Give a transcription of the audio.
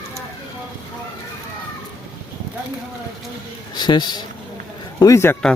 শেষ। ওই যে একটা।